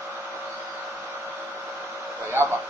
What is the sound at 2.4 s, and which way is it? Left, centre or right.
Speech, right.